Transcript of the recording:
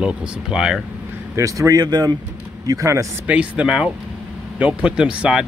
Local supplier. There's three of them. You kind of space them out. Don't put them side